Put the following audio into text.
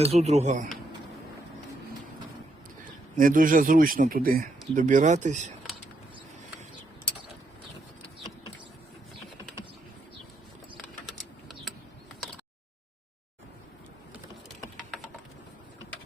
Внизу друга. Не дуже зручно туди добиратись.